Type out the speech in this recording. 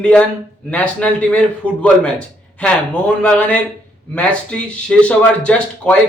Indian national টিমের football match. হ্যাঁ, মোহনবাগানের ম্যাচটি শেষ হওয়ার জাস্ট কয়েক